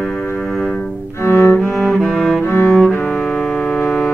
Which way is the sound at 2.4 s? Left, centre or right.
Left.